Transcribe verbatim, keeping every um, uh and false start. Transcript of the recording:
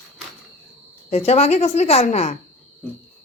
त्याच्या मागे कसली कारणा?